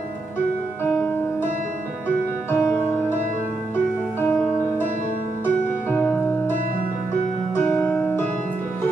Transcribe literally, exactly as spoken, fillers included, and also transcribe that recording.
(no speech)